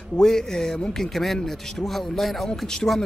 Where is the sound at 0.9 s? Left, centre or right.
Centre.